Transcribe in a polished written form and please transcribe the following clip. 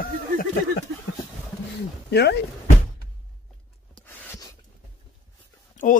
You alright? Oh,